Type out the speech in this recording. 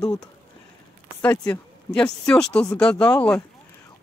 Кстати, я все, что загадала,